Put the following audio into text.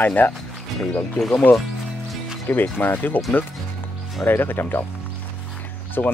Đó thì vẫn chưa có mưa. Cái việc mà thiếu hụt nước ở đây rất là trầm trọng. Xung quanh.